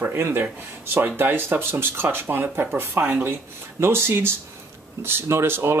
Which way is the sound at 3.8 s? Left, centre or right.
Right.